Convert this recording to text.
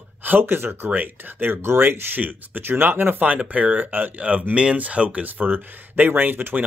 Hokas are great. They're great shoes, but you're not going to find a pair of men's Hokas for, they range between